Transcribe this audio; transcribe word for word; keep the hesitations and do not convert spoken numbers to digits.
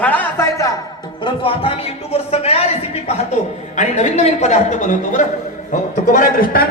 असायचा, परंतु आता आम्ही युट्यूबवर सगळ्या रेसिपी पाहतो आणि नवीन नवीन पदार्थ बनवतो. बरं हो, तुकोबाराय दृष्टांत.